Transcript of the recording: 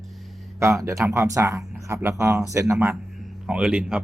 ก็เดี๋ยวทำความสะอาดนะครับ แล้วก็เซ็ตน้ำมันของ Öhlins ครับ